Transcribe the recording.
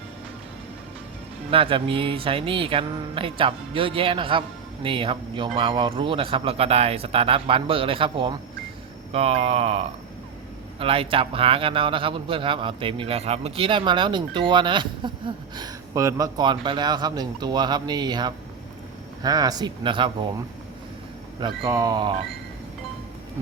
น่าจะมี shiny กันให้จับเยอะแยะนะครับ นี่ครับโยมาวารุนะครับ แล้วก็ได้ Stardust บันเบอร์เลยครับผม ก็ อะไรจับหากันเอานะครับเพื่อนๆครับเอาเต็มอีกแล้วครับ เมื่อกี้ได้มาแล้วหนึ่งตัวนะ เปิดมาก่อนไปแล้วครับหนึ่งตัวครับนี่ครับ50นะครับผม แล้วก็